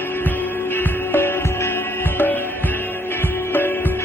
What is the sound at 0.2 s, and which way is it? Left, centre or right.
Music, left.